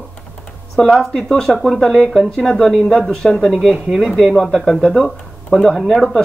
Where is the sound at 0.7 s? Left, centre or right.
Centre.